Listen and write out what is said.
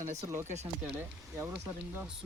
ನನ್ನ ಹೆಸರು ಲೋಕೇಶ್ ಅಂತೇಳಿ. ಯಾವರು ಸರ್ ನಿಮ್ಮದು?